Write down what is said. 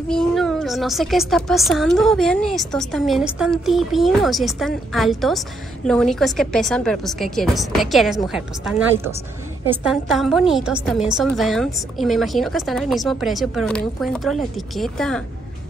Divinos. Yo no sé qué está pasando. Vean estos, también están divinos y están altos. Lo único es que pesan, pero pues ¿qué quieres? ¿Qué quieres, mujer? Pues están altos. Están tan bonitos, también son Vans y me imagino que están al mismo precio, pero no encuentro la etiqueta.